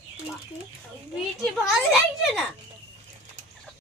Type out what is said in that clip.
বিটি ভালো লাগছে না।